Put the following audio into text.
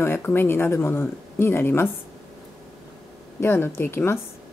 の役目になるものになります。では塗っていきます。